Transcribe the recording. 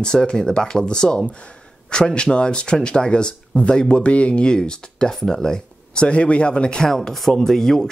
Certainly at the Battle of the Somme, trench knives, trench daggers, they were being used, definitely. So here we have an account from the